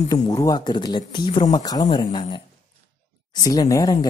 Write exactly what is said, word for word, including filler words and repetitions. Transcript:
உருவாக்குறதுல தீவிரமா களமிறங்கினாங்க. சில நேரங்கள்.